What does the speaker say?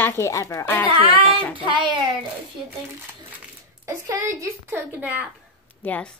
Jacket ever. I And actually like that I'm jacket. tired, if you think. It's because I just took a nap. Yes.